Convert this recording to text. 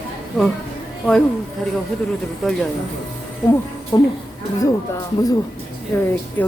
아유, 다리가 후들후들 떨려요. 어머, 어머, 무서워, 무서워. 여기.